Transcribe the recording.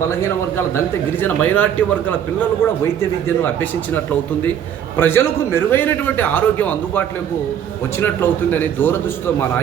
బలహీన వర్గాల, దళిత, గిరిజన, మైనార్టీ వర్గాల పిల్లలు కూడా వైద్య విద్యను అభ్యసించినట్లు అవుతుంది. ప్రజలకు మెరుగైనటువంటి ఆరోగ్యం అందుబాటులోకి వచ్చినట్లు అవుతుందని దూరదృష్టితో మా.